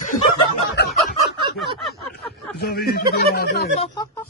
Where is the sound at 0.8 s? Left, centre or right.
Left.